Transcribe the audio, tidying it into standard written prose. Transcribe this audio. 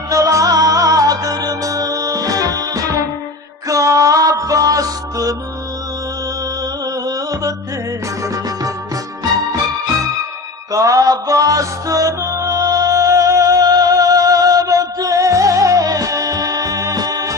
Lacrime che bastano per te, che bastano per te.